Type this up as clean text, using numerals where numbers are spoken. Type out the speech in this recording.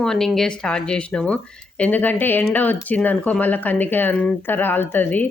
మార్నింగే స్టార్ట్ చేసినాము. ఎందుకంటే ఎండ వచ్చింది అనుకో మళ్ళీ కందికాయ అంతా రాలుతుంది.